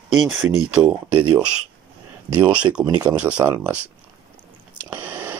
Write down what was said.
infinito de Dios. Dios se comunica a nuestras almas.